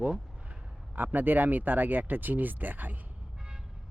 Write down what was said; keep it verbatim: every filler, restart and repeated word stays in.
আপনাদের আমি তার আগে একটা জিনিস দেখাই।